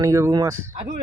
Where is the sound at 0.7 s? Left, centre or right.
Right.